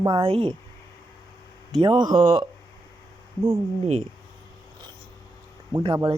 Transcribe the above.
ไม เดี๋ยวเหอะ มึงนี่ มึงทำอะไร